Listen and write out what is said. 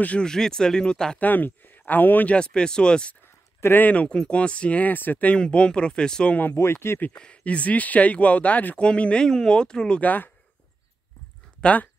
Jiu-jitsu ali no tatame, aonde as pessoas treinam com consciência, tem um bom professor, uma boa equipe, existe a igualdade como em nenhum outro lugar, tá?